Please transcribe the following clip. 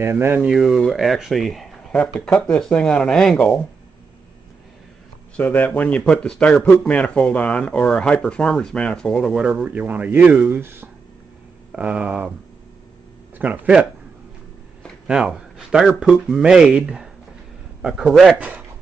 And then you actually have to cut this thing on an angle so that when you put the Steyr-Puch manifold on, or a high performance manifold, or whatever you want to use, it's going to fit. Now, Steyr-Puch made a correct